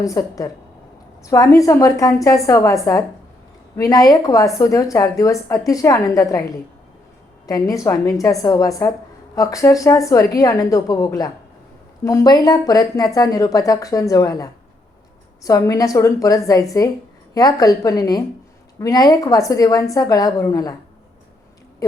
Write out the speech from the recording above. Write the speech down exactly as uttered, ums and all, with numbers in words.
एकोणसत्तर. स्वामी समर्थांच्या सहवासात विनायक वासुदेव चार दिवस अतिशय आनंदात राहिले. त्यांनी स्वामींच्या सहवासात अक्षरशः स्वर्गीय आनंद उपभोगला. मुंबईला परतण्याचा निरोपाचा क्षण जवळ आला. स्वामींना सोडून परत जायचे ह्या कल्पनेने विनायक वासुदेवांचा गळा भरून आला.